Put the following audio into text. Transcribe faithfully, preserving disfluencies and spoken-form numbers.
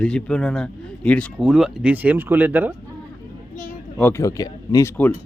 చెప్పావు నాన్న. ఈడి school, the same school ఇద్దరు? ఓకే ఓకే, నీ స్కూల్.